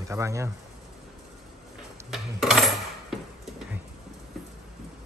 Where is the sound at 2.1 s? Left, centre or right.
Centre.